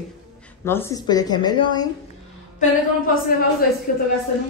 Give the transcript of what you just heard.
Nossa, esse espelho aqui é melhor, hein? Pena que eu não posso levar os dois, porque eu tô gastando.